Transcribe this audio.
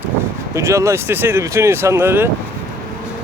Yüce Allah isteseydi bütün insanları